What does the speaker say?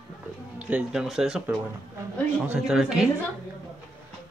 Yo no sé eso, pero bueno. Vamos a entrar aquí. ¿Eso?